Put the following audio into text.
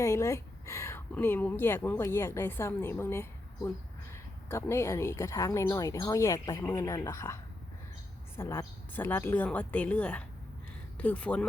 เลย นี่มุมแยกมุมก็แยกได้ซ้ำนี่เบิ่งแหน่คุณ กับในอันนี้กระถางน้อยๆที่เฮาแยกไปมื้อนั้นล่ะค่ะ สลัดเหลืองออสเตรเลีย ถืกฝน